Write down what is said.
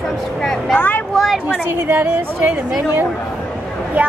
I would. Do you see who that is, Jay, the minion? Yeah.